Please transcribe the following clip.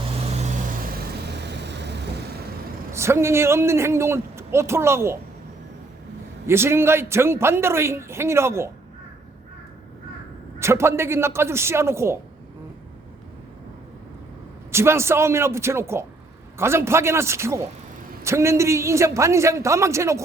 성경에 없는 행동을 오톨라고 예수님과의 정반대로 행위를 하고 철판대기 낚아주고 씌워놓고 집안 싸움이나 붙여놓고 가정 파괴나 시키고 청년들이 인생 반인생 다 망쳐놓고.